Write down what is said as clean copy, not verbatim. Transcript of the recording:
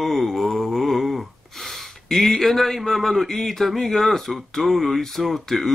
言えないままの痛みがそっと寄り添って。